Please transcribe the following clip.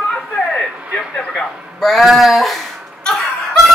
Bruh.